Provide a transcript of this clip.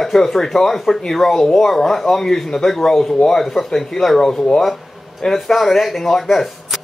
Two or three times, putting your roll of wire on it. I'm using the big rolls of wire, the 15 kilo rolls of wire, and it started acting like this.